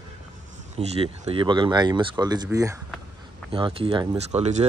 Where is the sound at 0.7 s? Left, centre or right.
Centre.